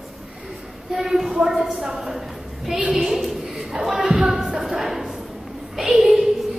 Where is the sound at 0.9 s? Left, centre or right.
Centre.